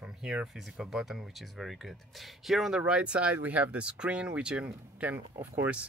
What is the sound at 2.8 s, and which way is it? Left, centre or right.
Speech, right.